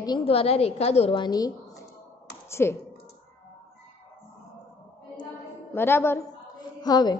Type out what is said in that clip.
દ્વારા રેખા દોરવાની છે, બરાબર? હવે.